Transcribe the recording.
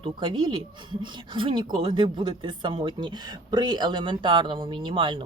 Кавілі ви ніколи не будете самотні. При елементарному мінімальному.